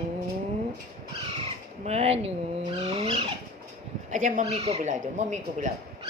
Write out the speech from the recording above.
मानू, अच्छा मम्मी को बुला दो, मम्मी को बुलाओ।